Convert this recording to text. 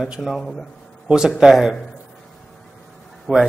चुनाव होगा। हो सकता है वो।